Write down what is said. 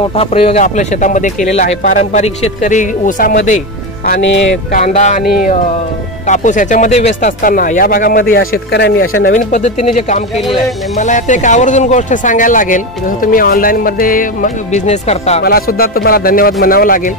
मोठा प्रयोग आपल्या शेतामध्ये केलेला आहे. पारंपरिक शेतकरी ऊसामध्ये आणि कांदा आणि कापूस याच्यामध्ये व्यस्त असताना या भागामध्ये या शेतकऱ्यांनी अशा नवीन पद्धतीने जे काम केलेलं आहे. मला यात एक आवर्जून गोष्ट सांगायला लागेल, जसं तुम्ही ऑनलाईन मध्ये बिझनेस करता, मला सुद्धा तुम्हाला धन्यवाद म्हणावं लागेल.